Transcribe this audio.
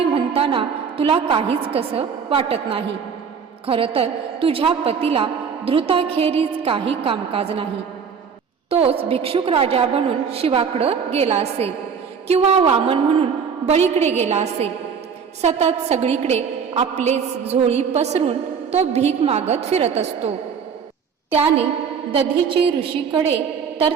म्हणताना तुला काहीच कसं वाटत नाही? खरं तर तुझ्या पतीला धृताखेरीज काही कामकाज नाही. तोच भिक्षुक राजा बनून शिवाकडं गेला असेल किंवा वामन म्हणून बळीकडे गेला असेल. सतत सगळीकडे आपलेच झोळी पसरून तो भीक मागत फिरत असतो. त्याने दधीची ऋषीकडे तर